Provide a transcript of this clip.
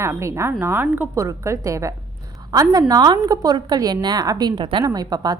அப்படின்னா 4 பொருட்கள் தேவை. அந்த 4 பொருட்கள் என்ன அப்படின்றத நம்ம இப்போ.